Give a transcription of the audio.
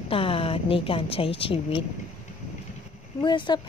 ตาในการใช้ชีวิต เมื่อ